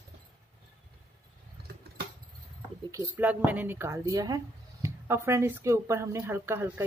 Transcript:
ये देखिए प्लग मैंने निकाल दिया है। और फ्रेंड इसके ऊपर हमने हल्का हल्का